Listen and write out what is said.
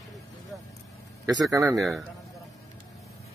Geser kanan ya.